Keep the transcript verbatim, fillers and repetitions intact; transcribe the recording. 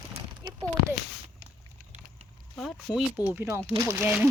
อีปูติ ป๊าดหูอีปูพี่น้องหูบักใหญ่หนึง